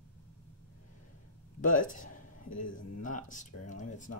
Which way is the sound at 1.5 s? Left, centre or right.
Left.